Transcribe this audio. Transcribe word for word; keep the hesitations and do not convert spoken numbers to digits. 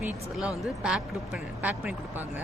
Sweets எல்லாம் வந்து back பண்ணி பேக் பண்ணி கொடுப்பாங்க.